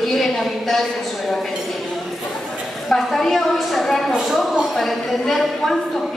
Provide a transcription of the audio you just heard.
Quieren habitar el suelo argentino. Bastaría hoy cerrar los ojos para entender cuántos